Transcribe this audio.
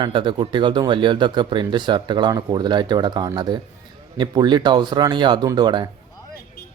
കുട്ടികളതും വലിയതൊക്കെ print ഷർട്ടുകളാണ് കൂടുതലായിട്ട് ഇവിടെ കാണുന്നത്. ഇനി പുള്ളി ട്രൗസറാണെങ്കിൽ അതുണ്ട് ഇവിടെ.